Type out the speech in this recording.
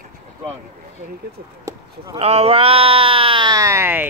What's wrong? But he gets it there. All right.